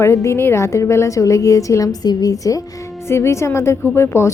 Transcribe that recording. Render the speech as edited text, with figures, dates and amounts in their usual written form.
পরের দিনই রাতের বেলা চলে গিয়েছিলাম সি বিচে। সি বিচ আমাদের খুবই